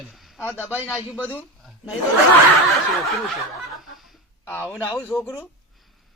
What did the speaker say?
આ દબાઈ નાખ્યું બધું નહીં તો. છોકરું છે. આવું ને આવું છોકરું.